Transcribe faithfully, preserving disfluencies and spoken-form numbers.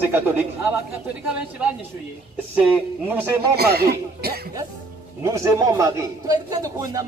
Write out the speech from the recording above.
Catholiques, Abakatolika benshi banyishuye, c'est « Nous aimons Marie. Yes. Nous aimons Marie. Twebwe dukunda.